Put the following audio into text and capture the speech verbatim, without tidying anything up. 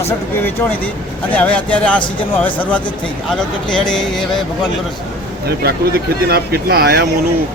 પાંસઠ રૂપિયા વેચવાની હતી અને હવે અત્યારે આ સિઝનમાં હવે શરૂઆત જ થઈ. આગળ કેટલી હેડે એ હવે ભગવાન ભરોસે. અને પ્રાકૃતિક ખેતીના આપ કેટલા આયામોનું?